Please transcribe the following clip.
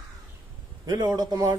Hello, Taman.